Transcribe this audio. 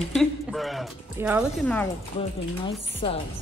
Bruh. You all, look at my fucking nice socks.